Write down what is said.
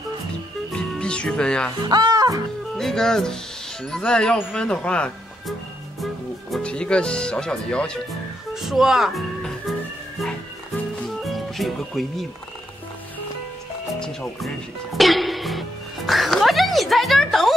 必须分呀！啊！那个实在要分的话，我提一个小小的要求。说。哎，你不是有个闺蜜吗？介绍我认识一下。合着你在这儿等。